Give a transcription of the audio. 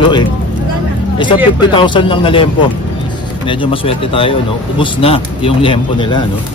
Eh. Isa 50,000 lang na liempo. Medyo maswerte tayo, no? Ubus na yung liempo nila, no?